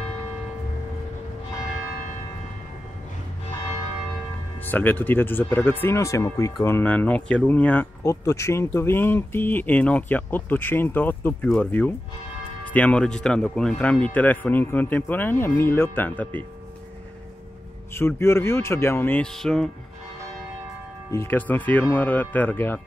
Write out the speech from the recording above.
Salve a tutti da Giuseppe Ragozzino, siamo qui con Nokia Lumia 820 e Nokia 808 PureView. Stiamo registrando con entrambi i telefoni in contemporanea 1080p. Sul PureView ci abbiamo messo il custom firmware targato.